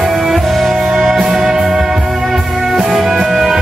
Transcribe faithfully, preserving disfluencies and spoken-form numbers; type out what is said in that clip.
(no speech)